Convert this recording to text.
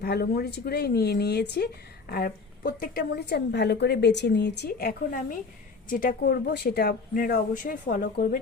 ভালো মরিচগুলোই নিয়ে নিয়েছি, আর প্রত্যেকটা মরিচ আমি ভালো করে বেছে নিয়েছি। এখন আমি যেটা করব সেটা আপনারা অবশ্যই ফলো করবেন।